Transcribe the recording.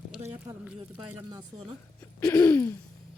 O da yapalım diyordu bayramdan sonra.